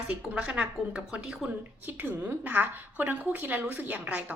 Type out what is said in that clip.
ศีกุมลัคนากุมกับคนที่คุณคิดถึงนะคะ คนทั้งคู่คิดและรู้สึกอย่างไรต่อ